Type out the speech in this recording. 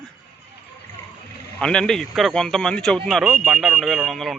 అంటే ఇక్కడ కొంతమంది చెబుతున్నారు బండ 2200.